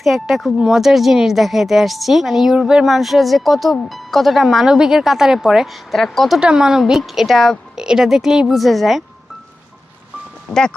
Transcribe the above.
একটা খুব মজার জিনিস দেখাইতে আসছি, মানে ইউরোপের মানুষরা যে কতটা মানবিকের কাতারে পড়ে, তারা কতটা মানবিক এটা এটা দেখলেই বোঝা যায়। দেখো।